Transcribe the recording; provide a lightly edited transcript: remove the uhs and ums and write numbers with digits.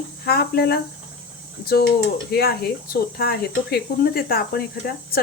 हा आपल्याला जो हे आहे चोथा आहे तो फेकून न देता आपण एखाद्या.